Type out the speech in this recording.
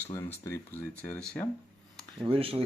Йшли на старі позиції росіян. І вирішили.